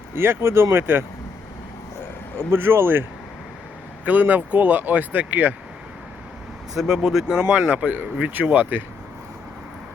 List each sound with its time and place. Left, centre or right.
0.1 s speech: right
2.5 s speech: right
6.7 s speech: centre; by 8.8 s right